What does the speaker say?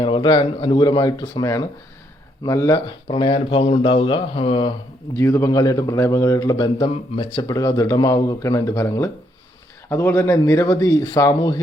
വളരെ അനുകൂലമായിട്ടൊരു സമയമാണ്. നല്ല പ്രണയാനുഭവങ്ങൾ ഉണ്ടാവുക, ജീവിത പങ്കാളിയായിട്ടും പ്രണയ പങ്കാളിയായിട്ടുള്ള ബന്ധം മെച്ചപ്പെടുക, ദൃഢമാവുക ഒക്കെയാണ് അതിന്റെ ഫലങ്ങൾ. അതുപോലെ തന്നെ നിരവധി സാമൂഹിക